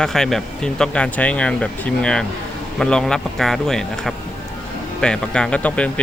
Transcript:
ถ้าใครแบบทีมต้องการใช้งานแบบทีมงาน มันรองรับปากกาด้วยนะครับ แต่ปากกาก็ต้องเป็น